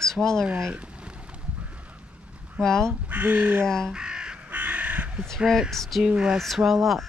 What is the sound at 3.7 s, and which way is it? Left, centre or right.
Speech, centre.